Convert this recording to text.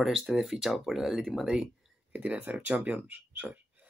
Este de fichado por el Atleti Madrid, que tiene cero Champions, ¿sabes?